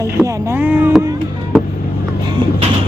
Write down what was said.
Kiag na.